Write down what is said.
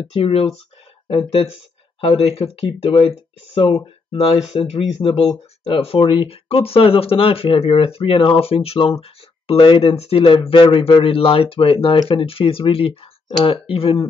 Materials, and that's how they could keep the weight so nice and reasonable for the good size of the knife. You have here a 3.5 inch long blade and still a very, very lightweight knife, and it feels really even.